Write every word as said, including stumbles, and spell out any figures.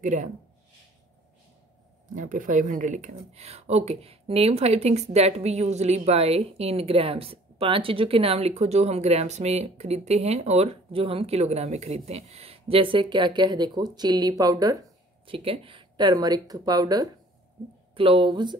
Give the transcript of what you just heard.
Gram. यहाँ पे five hundred लिखा है। Okay, name five things that we usually buy in grams. पांच चीज़ों के नाम लिखो जो हम ग्राम्स में खरीदते हैं और जो हम किलोग्राम में खरीदते हैं। जैसे क्या क्या है देखो, चिल्ली पाउडर, ठीक है, turmeric powder, cloves.